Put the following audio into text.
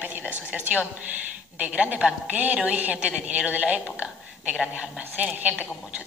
Especie de asociación de grandes banqueros y gente de dinero de la época, de grandes almacenes, gente con mucho